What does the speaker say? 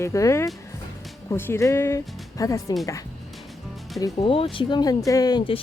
계획을 고시를 받았습니다. 그리고 지금 현재 이제